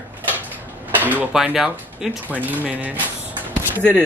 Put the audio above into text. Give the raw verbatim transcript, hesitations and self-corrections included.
We will find out in twenty minutes. It is.